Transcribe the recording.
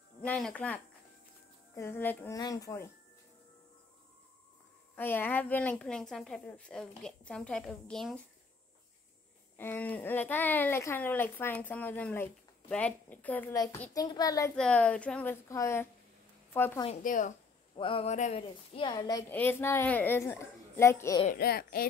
9 o'clock, because it's like 9:40. Oh yeah, I have been like playing some type of games, and like I like kind of like find some of them like bad, because like you think about like the Train vs. Car 4.0 or whatever it is. Yeah, like it's not, it's like it.